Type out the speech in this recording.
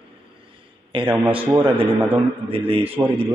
Era una suora delle Suore di